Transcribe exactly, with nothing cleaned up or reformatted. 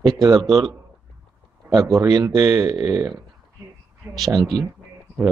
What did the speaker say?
Este adaptador a corriente eh, yankee.